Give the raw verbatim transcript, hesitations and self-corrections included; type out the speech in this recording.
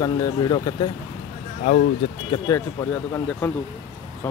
ଦୋକାନରେ ଭିଡ଼ କେତେ ଆଉ କେତେ ଏଠି ପରିବା ଦୋକାନ ଦେଖନ୍ତୁ।